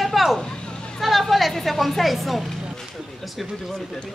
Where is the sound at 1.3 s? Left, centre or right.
Centre.